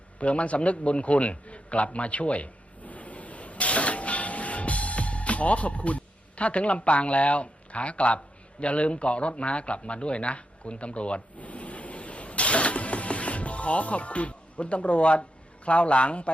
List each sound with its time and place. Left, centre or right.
0.2 s a sound: left
8.6 s speech: left
11.3 s vehicle: left
15.6 s a man's voice: left